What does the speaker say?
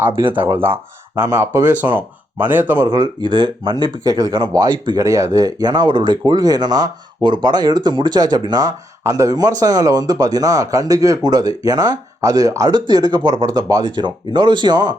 அப்படின்னு தகவல் தான். நாம் அப்போவே சொன்னோம், மணிரத்னம் அவர்கள் இது மன்னிப்பு கேட்கறதுக்கான வாய்ப்பு கிடையாது. ஏன்னா அவருடைய கொள்கை என்னென்னா, ஒரு படம் எடுத்து முடிச்சாச்சு அப்படின்னா அந்த விமர்சனங்களை வந்து பார்த்தீங்கன்னா கண்டுக்கவே கூடாது. ஏன்னா அது அடுத்து எடுக்க போகிற படத்தை பாதிச்சிடும். இன்னொரு விஷயம்,